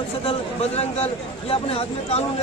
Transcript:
दल, बजरंग दल ये अपने हाथ में कानून।